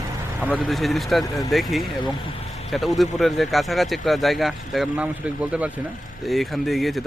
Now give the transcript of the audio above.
আমরা যদি সেই জিনিসটা দেখি, এবং সেটা উদয়পুরের যে কাছাকাছি একটা জায়গা, জায়গার নাম সঠিক বলতে পারছি না, তো এইখান দিয়ে গিয়েছে।